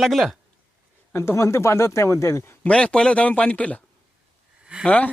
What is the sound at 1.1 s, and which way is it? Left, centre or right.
Speech, left.